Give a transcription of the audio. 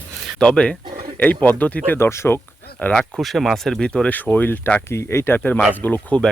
তবে এই পদ্ধতিতে দর্শক রাক্ষসে মাছের ভিতরে শৈল, টাকি এই টাইপের মাছগুলো খুব